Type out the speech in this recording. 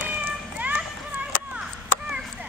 That's what I want. Perfect.